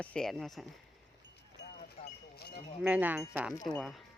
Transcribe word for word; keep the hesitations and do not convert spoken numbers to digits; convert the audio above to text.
แสนว่าซั่น แม่นางสามตัว